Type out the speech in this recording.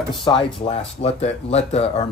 The sides last. Let the